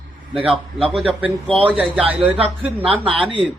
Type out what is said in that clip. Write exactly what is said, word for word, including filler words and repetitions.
นะครับเราก็จะเป็นกอใหญ่ ๆ เลยถ้าขึ้นหนาๆนี่